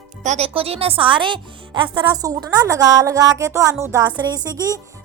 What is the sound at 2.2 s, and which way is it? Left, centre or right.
A woman's voice, right.